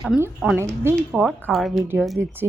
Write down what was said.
আমি অনেক দিন পর খাওয়ার ভিডিও দিচ্ছি।